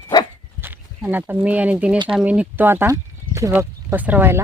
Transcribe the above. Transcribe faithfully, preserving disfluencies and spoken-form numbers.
आणि आता मी आणि दिनेश आम्ही निघतो आता ठिबक पसरवायला.